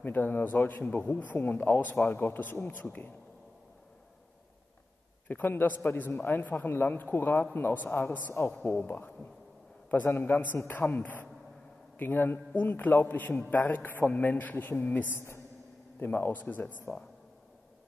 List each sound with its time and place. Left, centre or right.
0.0 s a man's voice: left
5.3 s a man's voice: left
15.1 s a woman's voice: left
16.0 s a man's voice: left